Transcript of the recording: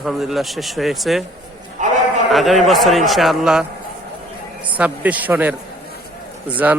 আলহামদুলিল্লাহ শেষ হয়েছে। আগামী বছর ইনশাআল্লাহ 26 সনের।